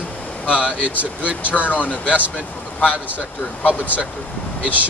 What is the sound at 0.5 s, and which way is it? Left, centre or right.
Speech, right.